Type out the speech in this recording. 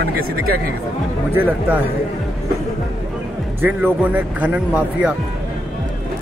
के सीधे क्या कहेंगे सर? मुझे लगता है जिन लोगों ने खनन माफिया।